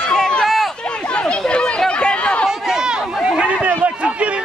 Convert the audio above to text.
Kendall! Go, Kendall, hold it! Get in there, Lexi, get in.